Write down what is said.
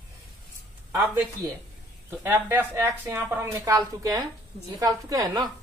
आप देखिए तो F dash x यहाँ पर हम निकाल चुके हैं, निकाल चुके हैं ना।